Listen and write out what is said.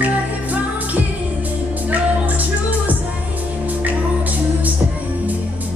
Away from killing, don't you say, don't you say.